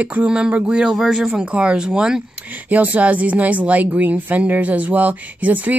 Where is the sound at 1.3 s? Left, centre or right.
Right.